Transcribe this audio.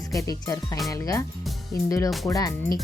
అయితే ఇచ్చారు ఫైనల్గా. ఇందులో కూడా అన్ని.